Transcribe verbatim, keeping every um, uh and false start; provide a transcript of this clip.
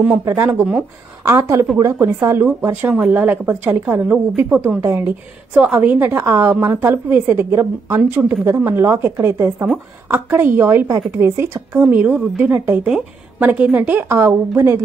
గుమ్మం, ప్రధాన గుమ్మం, ఆ తలుపు కూడా కొన్నిసార్లు వర్షం వల్ల లేకపోతే చలికాలంలో ఉబ్బిపోతూ ఉంటాయండి. సో అవి ఏంటంటే ఆ మన తలుపు వేసే దగ్గర అంచు ఉంటుంది కదా, మన లాక్ ఎక్కడైతే వేస్తామో అక్కడ ఈ ఆయిల్ ప్యాకెట్ వేసి చక్కగా మీరు రుద్దినట్టయితే మనకేంటంటే ఆ ఉబ్బు అనేది.